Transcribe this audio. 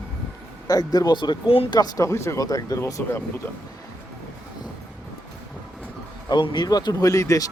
1-1.5 বছরে কোন কাজটা হয়েছে গত 1-1.5 বছরে আব্বুজান? এবং নির্বাচন হইলেই দেশ।